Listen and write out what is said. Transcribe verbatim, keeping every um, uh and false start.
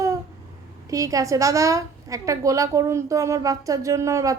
ঠিক আছে দাদা, একটা গোলা করুন তো আমার বাচ্চার জন্য। আমার।